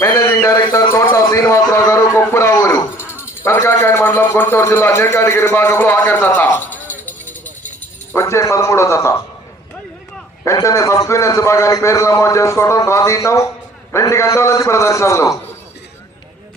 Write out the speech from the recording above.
Managing director తోట శ్రీనివాసరావు గారు, కొప్పురావూరు, పెదకాకాని మండలం, గుంటూరు జిల్లా, న్యూ కేటగిరీ విభాగంలో ఆఖరి జత. వచ్చే 13వ జత. వెంటనే సబ్ జూనియర్స్ విభాగానికి పేరు నమోదు చేసుకోవడం, డ్రా తీయటం, 2 గంటల నుంచి ప్రదర్శనలు.